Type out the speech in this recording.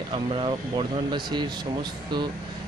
আমরা বর্ধমানবাসীর সমস্ত